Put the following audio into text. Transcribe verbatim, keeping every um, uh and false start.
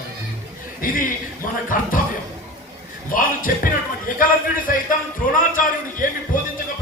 ఇది మన కర్తవ్యం. వాళ్ళు చెప్పినటువంటి ఏకలవ్యుడు సైతం ద్రోణాచార్యుడు ఏమి బోధించక.